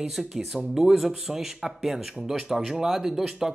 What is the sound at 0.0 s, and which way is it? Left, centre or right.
Speech, centre.